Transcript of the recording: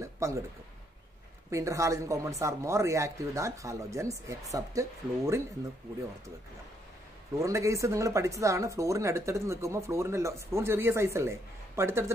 പങ്കെടുക്കും. അപ്പോൾ interhalogen compounds are more reactive than halogens except fluorine എന്ന് കൂടി ഓർത്ത് വെക്കുക. ഫ്ലൂറിന്റെ കേസ് നിങ്ങൾ പഠിച്ചതാണ്. ഫ്ലൂറിൻ അടുത്തടുത്ത് നിൽക്കുമ്പോൾ ഫ്ലൂറിൻ ചെറിയ സൈസല്ലേ, അപ്പോൾ അടുത്തടുത്ത്.